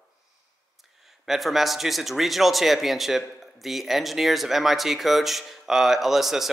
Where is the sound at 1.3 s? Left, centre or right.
Centre.